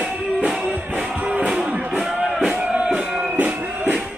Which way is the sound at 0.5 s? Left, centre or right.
Centre.